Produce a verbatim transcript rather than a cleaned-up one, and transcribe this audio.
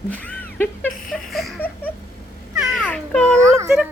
കള്ളത്തിനെ.